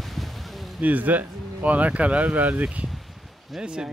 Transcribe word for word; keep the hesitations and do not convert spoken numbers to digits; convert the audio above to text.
Biz de ona karar verdik. Neyse.